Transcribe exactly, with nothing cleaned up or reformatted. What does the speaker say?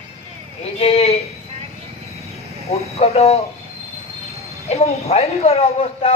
এই যে উৎকট এবং ভয়ঙ্কর অবস্থা।